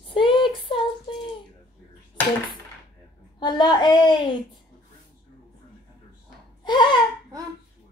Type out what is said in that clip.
Six, help me. Six. Hala, eight. Huh?